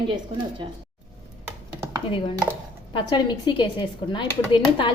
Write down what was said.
చేసుకుని వచ్చాను. ఇదిగోండి పచ్చడి మిక్సీకి వేసేసుకున్నా. ఇప్పుడు దీన్ని.